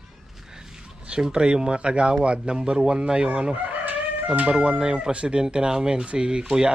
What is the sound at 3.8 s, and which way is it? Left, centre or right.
A man's voice, right.